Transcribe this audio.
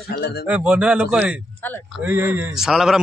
ଏ ବନେଇବା ଲୋକ ଏଇ। ସାଲାଡ଼ ପରା।